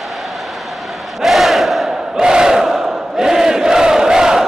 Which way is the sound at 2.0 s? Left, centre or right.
Centre.